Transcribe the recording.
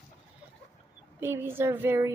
Babies are very